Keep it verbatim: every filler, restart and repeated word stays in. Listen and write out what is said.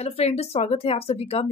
Hello friend, स्वागत है आप सभी का।